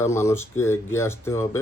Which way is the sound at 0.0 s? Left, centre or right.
Centre.